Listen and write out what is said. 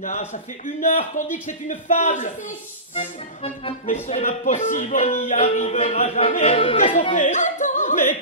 Ça fait une heure qu'on dit que c'est une fable. Mais ce n'est pas possible, on n'y arrivera jamais. Qu'est-ce qu'on fait? Attends. Mais